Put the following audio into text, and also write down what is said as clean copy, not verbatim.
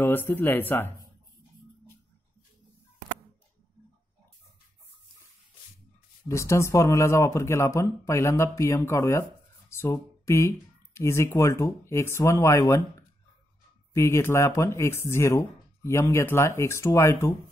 व्यवस्थित लिहायचं आहे. डिस्टन्स फॉर्म्युलाचा वापर केला आपण. पहिल्यांदा PM काढूयात. So P is equal to x1 y1, P घेतलाय आपण x0, M घेतलाय x2 y2.